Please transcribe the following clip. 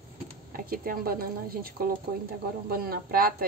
Aqui tem uma banana, a gente colocou ainda agora uma banana prata.